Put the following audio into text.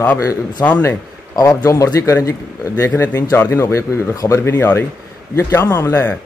आप सामने, अब आप जो मर्जी करें जी, देख रहे 3-4 दिन हो गए, कोई खबर भी नहीं आ रही, ये क्या मामला है?